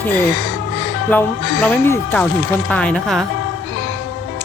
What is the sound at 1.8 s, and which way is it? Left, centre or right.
Speech, centre.